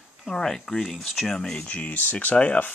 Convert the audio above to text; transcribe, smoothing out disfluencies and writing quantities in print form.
Alright, greetings, Jim AG6IF.